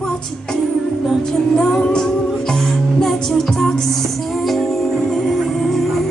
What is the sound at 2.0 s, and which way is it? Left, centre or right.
Music, centre.